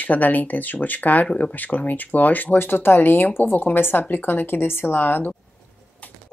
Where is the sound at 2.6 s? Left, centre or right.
Left.